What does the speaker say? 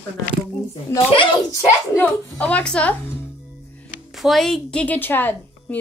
From Apple Music. No. Kenny Chesney. No. Alexa, play Giga Chad.